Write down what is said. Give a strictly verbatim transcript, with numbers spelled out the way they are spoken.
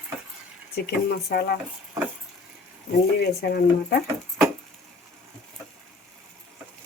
Chicken masala అన్నీ వేసాను అనమాట.